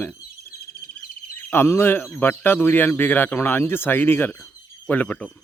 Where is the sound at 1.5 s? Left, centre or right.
Left.